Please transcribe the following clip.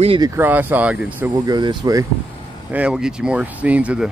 We need to cross Ogden, so we'll go this way. And we'll get you more scenes of the